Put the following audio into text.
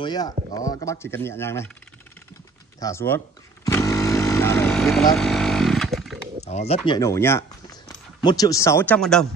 Đó, các bác chỉ cần nhẹ nhàng này, thả xuống. Các bác. Đó, rất nhạy nổ nha. 1.600.000 đồng.